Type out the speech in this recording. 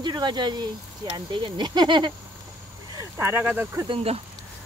봉지를 가져야지 안 되겠네. 다라가 더 크든가.